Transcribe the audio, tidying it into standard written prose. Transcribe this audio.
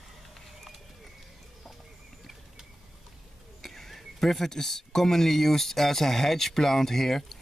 Privet is commonly used as a hedge plant here.